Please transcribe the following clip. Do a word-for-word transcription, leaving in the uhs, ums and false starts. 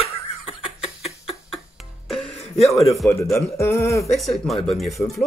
Ja, meine Freunde, dann äh, wechselt mal bei mir fünf Leute.